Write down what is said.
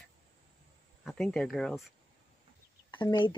I think they're girls. I made